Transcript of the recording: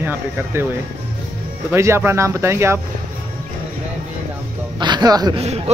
यहाँ पे करते हुए। तो भाई जी अपना नाम बताएंगे आप? मैं भी नाम बताऊंगा।